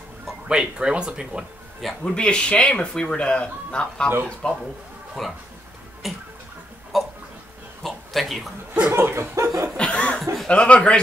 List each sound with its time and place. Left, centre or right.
0.5 s speech: centre
2.0 s speech: centre
5.2 s speech: centre
6.9 s a sound: centre
8.9 s chuckle: right
9.8 s speech: left